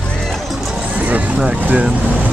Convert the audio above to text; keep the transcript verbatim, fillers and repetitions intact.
We're packed in.